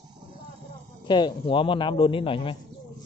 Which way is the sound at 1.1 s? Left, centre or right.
Centre.